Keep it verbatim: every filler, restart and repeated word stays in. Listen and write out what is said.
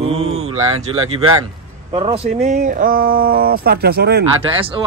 Lanjut lagi, Bang. Terus ini uh, Stardust Orange. Ada S O.